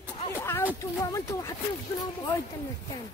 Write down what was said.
عاودتوا عملتوا حطيتوا في الثاني.